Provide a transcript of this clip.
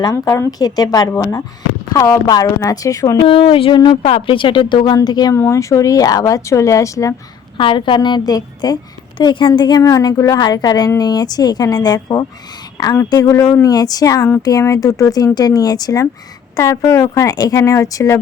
কারণ খেতে পারবো না, খাওয়া বারণ আছে শনি, ওই জন্য পাপড়ি চাটের দোকান থেকে মন সরিয়ে আবার চলে আসলাম হার কানের দেখতে। তো এখান থেকে আমি অনেকগুলো হার কানের নিয়েছি। এখানে দেখো আংটিগুলোও নিয়েছি, আংটি আমি দুটো তিনটে নিয়েছিলাম। তারপর এখানে হচ্ছিল।